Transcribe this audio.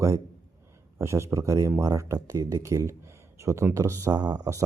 आहेत. अशाच प्रकारे महाराष्ट्रात देखील स्वतंत्र सहा असा.